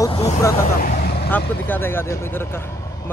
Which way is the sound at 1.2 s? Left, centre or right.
Centre.